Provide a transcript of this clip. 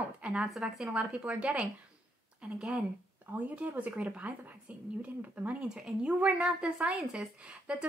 And that's the vaccine a lot of people are getting. And again, all you did was agree to buy the vaccine. You didn't put the money into it. And you were not the scientist that